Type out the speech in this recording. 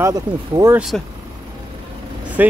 Com força, sem